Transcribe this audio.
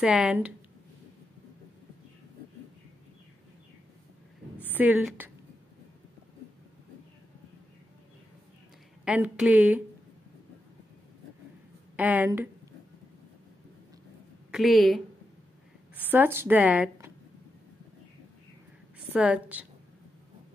Sand, silt and clay such that.